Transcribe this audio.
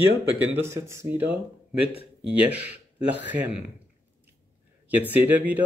Hier beginnt es jetzt wieder mit Yesh Lachem. Jetzt seht ihr wieder,